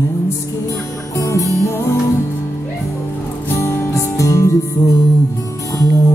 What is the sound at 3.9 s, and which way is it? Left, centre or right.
Music, left.